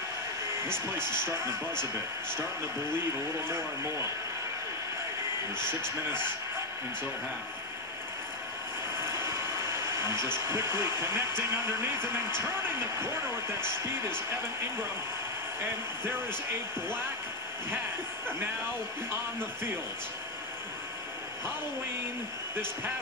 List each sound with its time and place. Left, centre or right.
3.4 s speech: right
9.2 s a sound: right
10.2 s speech: right